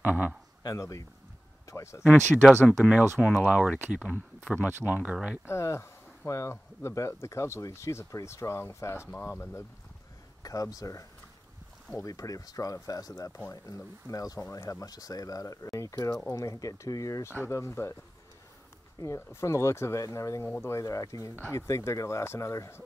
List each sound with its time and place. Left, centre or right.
0.0 s speech: right
0.7 s speech: left
2.8 s speech: centre
4.5 s speech: right
5.5 s speech: left
10.4 s speech: left
18.9 s speech: left